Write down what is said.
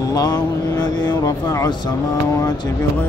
الله الذي رفع السماوات بغير.